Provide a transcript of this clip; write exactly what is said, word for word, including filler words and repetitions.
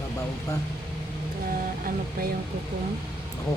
Trabaho pa. Ka, ano pa yung kuko mo? Ako.